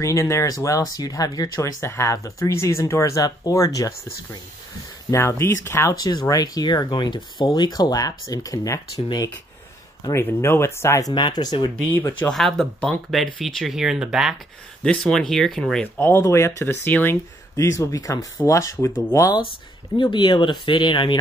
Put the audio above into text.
In there as well, so you'd have your choice to have the 3-season doors up or just the screen. Now these couches right here are going to fully collapse and connect to make, I don't even know what size mattress it would be, but you'll have the bunk bed feature here in the back. This one here can raise all the way up to the ceiling. These will become flush with the walls, and you'll be able to fit in.